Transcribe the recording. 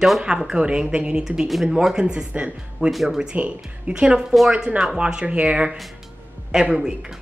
Don't have a coating, then you need to be even more consistent with your routine. You can't afford to not wash your hair every week.